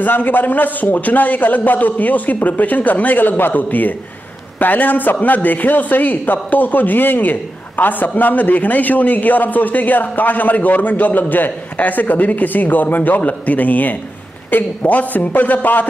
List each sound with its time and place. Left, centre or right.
0.0 s a man's voice: left